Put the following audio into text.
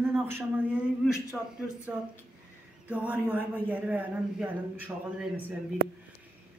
آخشاما، یعنی 3 ساعات، 4 ساعات قار یاغیب گلیب، الان اوشاغا دا مثلا بیر.